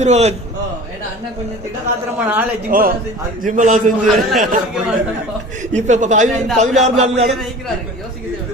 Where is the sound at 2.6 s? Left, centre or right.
Right.